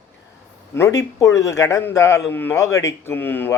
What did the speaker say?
நொடிப்பொழுது கடந்தாலும் நோகடிக்கும் உன்.